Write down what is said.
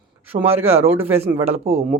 సుమారుగా road facing వెడల్పు.